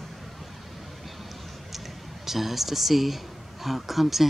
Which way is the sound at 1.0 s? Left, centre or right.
Centre.